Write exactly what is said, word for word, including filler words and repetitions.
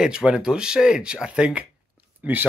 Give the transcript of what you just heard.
When it does surge, I think myself.